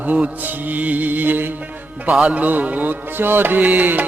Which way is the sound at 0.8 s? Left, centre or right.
Right.